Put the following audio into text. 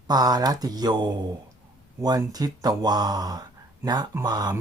Pāratiyo vanditvā namāmi.